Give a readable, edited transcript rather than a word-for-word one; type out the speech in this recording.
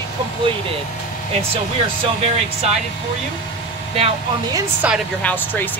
Completed. And so we are so very excited for you. Now, on the inside of your house, Tracy,